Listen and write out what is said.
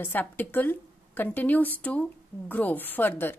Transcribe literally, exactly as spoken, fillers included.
Receptacle continues to grow further.